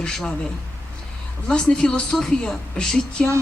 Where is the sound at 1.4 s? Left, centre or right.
Centre.